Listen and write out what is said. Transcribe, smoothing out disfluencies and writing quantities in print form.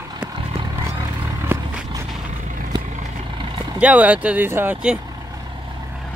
Ya voy a aterrizar aquí.